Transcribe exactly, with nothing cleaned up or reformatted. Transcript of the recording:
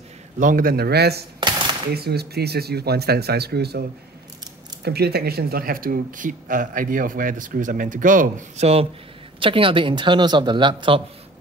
longer than the rest. ASUS, please just use one standard size screw so computer technicians don't have to keep an idea of where the screws are meant to go. So checking out the internals of the laptop.